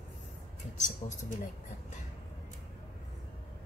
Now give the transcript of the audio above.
It's supposed to be like that.